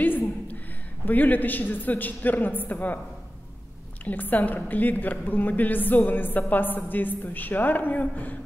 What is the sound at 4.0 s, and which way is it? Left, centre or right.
A woman's voice, left.